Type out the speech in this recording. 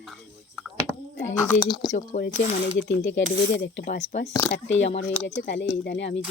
এই যে চোখ পড়েছে, মানে এই যে তিনটে ক্যাডবেরি আর একটা পাস পাস, চারটেই আমার হয়ে গেছে। তাহলে এই দানে আমি।